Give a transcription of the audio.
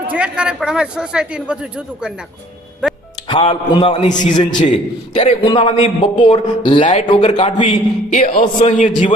જે કરે પણ અમારી સોસાયટીને બધું જુદું કરી નાખો. હાલ ઉનાળાની સિઝન છે, ત્યારે ઉનાળાની બપોર લાઇટ વગર કાઢવી એ અસહ્ય જીવન.